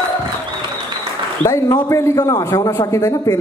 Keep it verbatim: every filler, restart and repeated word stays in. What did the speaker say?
दाइ नपेलिकन हँसाउन सकिँदैन, पेल।